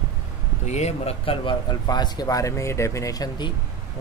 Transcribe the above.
तो ये मुरक्कब अल्फाज के बारे में ये डेफिनेशन थी।